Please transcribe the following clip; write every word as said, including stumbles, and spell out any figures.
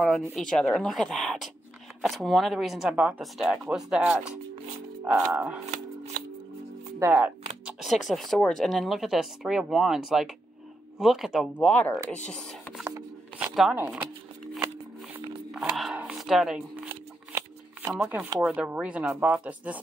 On each other. And look at that. That's one of the reasons I bought this deck, was that, uh, that Six of Swords. And then look at this Three of Wands. Like, look at the water. It's just stunning. Uh, stunning. I'm looking for the reason I bought this. This